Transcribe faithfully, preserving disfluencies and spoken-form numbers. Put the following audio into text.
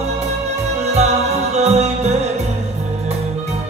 Lá rơi bên thềm.